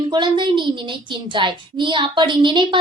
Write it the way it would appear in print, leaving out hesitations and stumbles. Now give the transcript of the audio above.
குழந்தை நீ நினைக்கின்றாய். நீ அப்படி நினைப்ப.